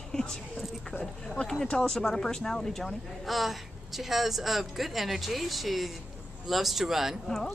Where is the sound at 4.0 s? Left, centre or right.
Centre.